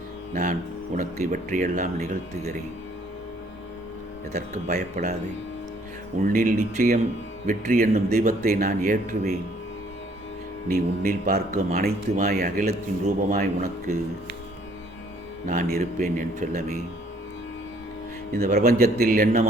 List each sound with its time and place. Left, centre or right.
0.9 s a man's voice: right
4.3 s a man's voice: right
6.3 s a man's voice: right
10.7 s a man's voice: right
15.4 s a man's voice: right
18.4 s a man's voice: right